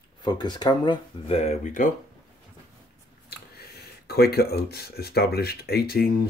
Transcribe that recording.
Focus camera, there we go. Quaker Oats, established 18.